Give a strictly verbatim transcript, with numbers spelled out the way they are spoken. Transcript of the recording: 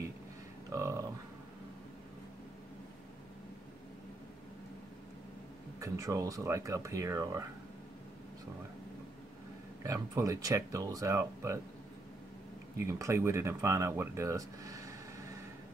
Uh, controls are like up here or somewhere. I haven't fully checked those out, but you can play with it and find out what it does.